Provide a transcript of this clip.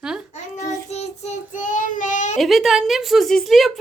Ha? Anne sosisli mi? Evet annem sosisli yapıyor.